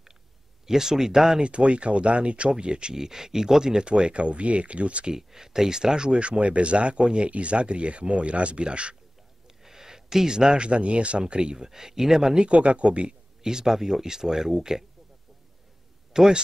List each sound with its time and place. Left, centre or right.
0.7 s speech: centre
1.4 s speech: right
2.9 s speech: centre; by 5.0 s right
5.1 s speech: centre; by 8.9 s right
9.6 s a sound: centre
10.7 s speech: right
11.5 s speech: centre
12.4 s speech: right
13.4 s speech: centre
16.1 s a man's voice: centre